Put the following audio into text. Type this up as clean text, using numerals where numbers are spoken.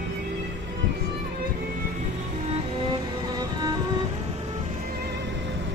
(no speech)